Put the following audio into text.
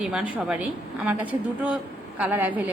Demand সবারই। আমার কাছে দুটো কালার অ্যাভেলেবল।